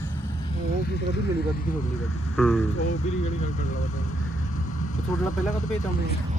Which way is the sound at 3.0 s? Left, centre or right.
Left.